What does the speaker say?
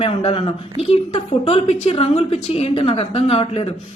ఉండాలన్నావు. నీకు ఇంత ఫోటోలు పిచ్చి రంగులు పిచ్చి ఏంటో నాకు అర్థం కావట్లేదు.